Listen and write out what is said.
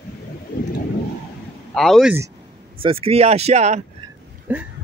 Auzi? Să scrie așa.